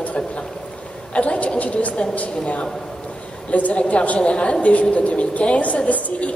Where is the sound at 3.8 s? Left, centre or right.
Left.